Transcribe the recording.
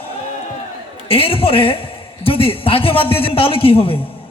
এরপরে যদি তাকে বাদ দিয়ে যান তাহলে কি হবে?